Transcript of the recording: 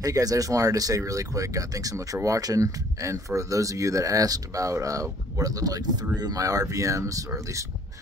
Hey guys, I just wanted to say really quick, thanks so much for watching, and for those of you that asked about what it looked like through my RVMs, or at least